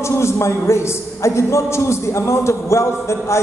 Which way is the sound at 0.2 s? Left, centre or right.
Left.